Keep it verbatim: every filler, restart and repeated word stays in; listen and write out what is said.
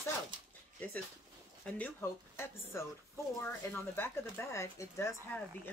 So this is A New Hope episode four, and on the back of the bag it does have the